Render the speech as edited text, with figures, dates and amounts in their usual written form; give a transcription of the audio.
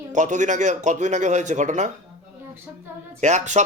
কতদিন আগে হয়েছে ঘটনা? এক সপ্তাহ হলো। এক সপ্তাহ।